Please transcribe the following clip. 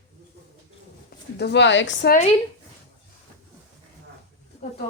2 XL. Готово.